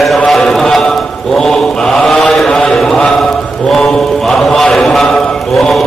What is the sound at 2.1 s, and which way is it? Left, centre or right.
Mantra, centre.